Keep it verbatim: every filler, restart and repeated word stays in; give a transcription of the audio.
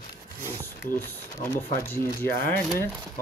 Os, os almofadinha de ar, né?